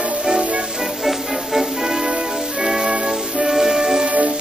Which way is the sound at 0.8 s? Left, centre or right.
Centre.